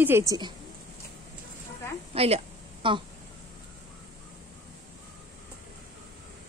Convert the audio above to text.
ചേച്ചി ഇല്ല. ആ.